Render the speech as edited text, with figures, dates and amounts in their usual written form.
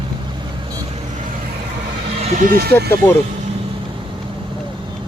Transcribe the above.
किती दिसतात का पोरं?